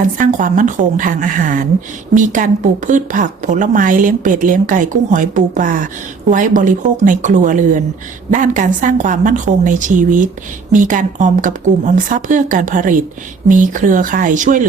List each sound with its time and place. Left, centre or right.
0.0 s a woman's voice: right